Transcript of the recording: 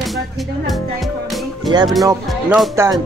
But he don't have time for me. You have no time.